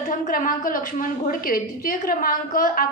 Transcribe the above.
प्रथम क्रमांक लक्ष्मण घोडके, द्वितीय क्रमांक.